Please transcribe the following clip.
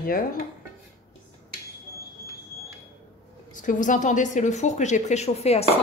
Ce que vous entendez, c'est le four que j'ai préchauffé à 100.